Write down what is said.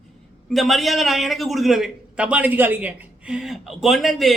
இந்த மரியாதை நான் எனக்கு கொடுக்குறது, தப்பா நினைச்சுக்காதீங்க. கொண்டு வந்து.